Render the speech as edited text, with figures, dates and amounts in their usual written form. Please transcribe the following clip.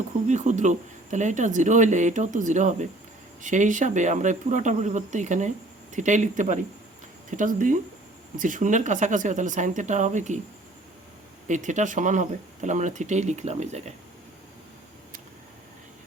খুবই ক্ষুদ্র, তাহলে এটা জিরো হইলে এটাও তো জিরো হবে। সেই হিসাবে আমরা এই পুরোটার পরিবর্তে এখানে থিটাই লিখতে পারি। থিটা যদি যে শূন্যের কাছাকাছি হয়, তাহলে সাইন থিটা হবে কি? এই থিটার সমান হবে। তাহলে আমরা থিটাই লিখলাম এই জায়গায়।